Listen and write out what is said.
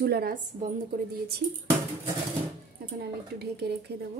চুলার আঁচ বন্ধ করে দিয়েছি। এখন আমি একটু ঢেকে রেখে দেবো।